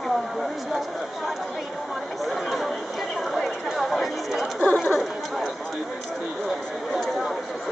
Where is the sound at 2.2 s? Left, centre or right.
Centre.